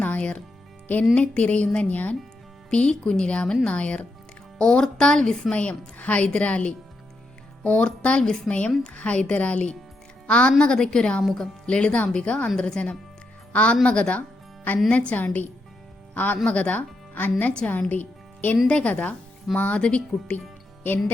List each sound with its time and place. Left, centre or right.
0.0 s music: left
1.1 s a woman's voice: left
2.6 s a woman's voice: centre
5.5 s a woman's voice: left
14.2 s music: left
14.8 s a woman's voice: left
17.7 s speech: left
18.7 s a woman's voice: left